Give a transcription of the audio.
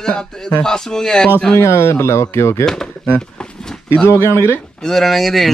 Fast moving. Fast moving ആകുന്നുണ്ടല്ലേ? Okay okay. ഇത് നോക്കുകയാണെങ്കിൽ ഇത് വരാണെങ്കിൽ.